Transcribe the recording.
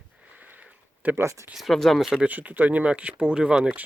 Te plastiki sprawdzamy sobie, czy tutaj nie ma jakichś pourywanych, czy